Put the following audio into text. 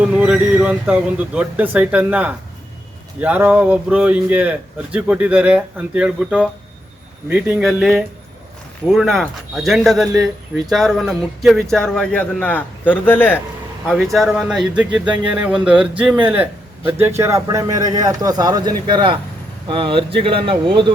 100 ಅಡಿ ಇರುವಂಥ ಒಂದು ದೊಡ್ಡ ಸೈಟನ್ನು ಯಾರೋ ಒಬ್ಬರು ಹಿಂಗೆ ಅರ್ಜಿ ಕೊಟ್ಟಿದ್ದಾರೆ ಅಂತ ಹೇಳ್ಬಿಟ್ಟು ಮೀಟಿಂಗಲ್ಲಿ ಪೂರ್ಣ ಅಜೆಂಡಾದಲ್ಲಿ ವಿಚಾರವನ್ನು ಮುಖ್ಯ ವಿಚಾರವಾಗಿ ಅದನ್ನು ತರದಲೇ ಆ ವಿಚಾರವನ್ನು ಇದ್ದಕ್ಕಿದ್ದಂಗೆ ಒಂದು ಅರ್ಜಿ ಮೇಲೆ ಅಧ್ಯಕ್ಷರ ಅಪ್ಪಣೆ ಮೇರೆಗೆ ಅಥವಾ ಸಾರ್ವಜನಿಕರ ಅರ್ಜಿಗಳನ್ನು ಓದು.